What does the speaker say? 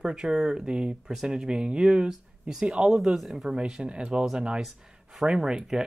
Temperature, the percentage being used. You see all of those information as well as a nice frame rate